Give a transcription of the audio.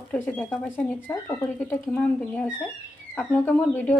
হৈছে, দেখা পাইছে নিশ্চয় পকৰীকেইটা কিমান ধুনীয়া হৈছে। আপোনালোকে মোৰ ভিডিঅ'।